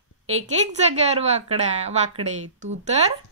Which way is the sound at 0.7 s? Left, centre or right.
Centre.